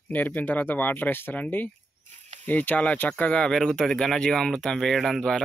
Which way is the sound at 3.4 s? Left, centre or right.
Centre.